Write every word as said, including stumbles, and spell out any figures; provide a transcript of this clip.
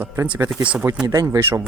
В принципі, такий суботній день вийшов.